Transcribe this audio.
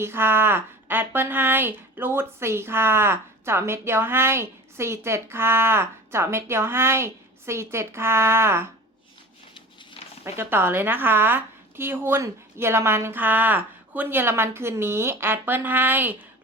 ค่ะ แอดเปิลให้รูด 4 ค่ะ เจาะเม็ดเดียวให้ 47 ค่ะ เจาะเม็ดเดียวให้ 47 ค่ะ ไปกันต่อเลยนะคะ ที่หุ้นเยอรมันค่ะ หุ้นเยอรมันคืนนี้แอดเปิลให้